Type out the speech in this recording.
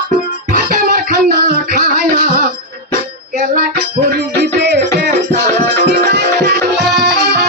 ফাতেমার খানা খায়া এলা করিবে।